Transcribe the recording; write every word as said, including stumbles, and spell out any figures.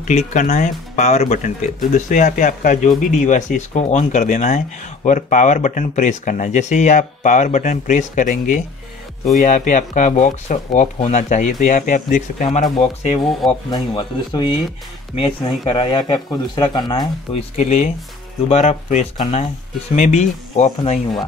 Click करना है power button पे। तो दोस्तों यहाँ पे आपका जो भी डिवाइस है इसको ऑन कर देना है और power button press करना है। जैसे ही आप power button press करेंगे तो यहाँ पे आपका बॉक्स ऑफ होना चाहिए। तो यहाँ पे आप देख सकते हैं हमारा बॉक्स है वो ऑफ नहीं हुआ। तो दोस्तों ये मैच नहीं कर रहा है, यहाँ पे आपको दूसरा करना है। तो इसके लिए दोबारा प्रेस करना है, इसमें भी ऑफ नहीं हुआ।